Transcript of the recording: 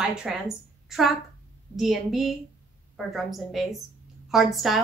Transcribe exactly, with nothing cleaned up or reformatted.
Psytrance, trap, D and B, or drums and bass, hardstyle.